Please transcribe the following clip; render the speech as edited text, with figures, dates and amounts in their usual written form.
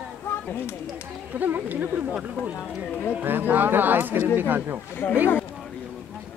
पता है कितना पूरी बॉटल खोल। मैं बोलते हैं आइसक्रीम भी खाते हो।